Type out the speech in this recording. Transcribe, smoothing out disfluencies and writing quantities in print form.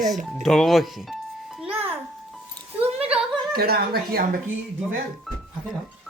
ডলবো কি? না, তুমি রবো না। কেডা আমরা কি দিবেন হাতে নাও।